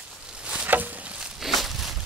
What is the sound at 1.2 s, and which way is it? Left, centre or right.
Walk, centre.